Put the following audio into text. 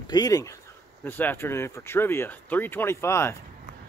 Competing this afternoon for trivia 325.